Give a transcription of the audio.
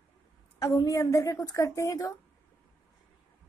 अब हम ये अंदर का कुछ करते हैं। तो।